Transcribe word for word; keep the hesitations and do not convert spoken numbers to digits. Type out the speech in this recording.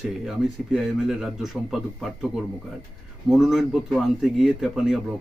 আমি সিপিআইএমএল এর রাজ্য সম্পাদক পার্থ কর্মকার মনোনয়নপত্র আনতে গিয়ে তেপানিয়া ব্লক।